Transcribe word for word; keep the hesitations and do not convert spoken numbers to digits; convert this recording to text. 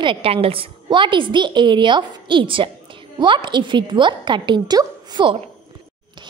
Rectangles. What is the area of each? What if it were cut into four?